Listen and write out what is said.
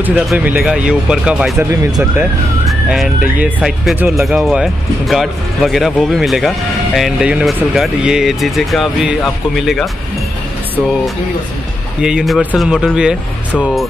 इधर पे मिलेगा। ये ऊपर का वाइजर भी मिल सकता है एंड ये साइड पे जो लगा हुआ है गार्ड वगैरह वो भी मिलेगा and universal guard ये AJJ का भी आपको मिलेगा। सो ये यूनिवर्सल मोटर भी है। सो।